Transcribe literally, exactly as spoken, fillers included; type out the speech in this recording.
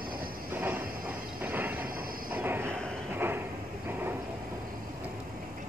(no speech)